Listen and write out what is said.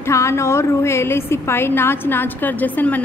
पठान और रुहेले सिपाही नाच नाच कर जश्न।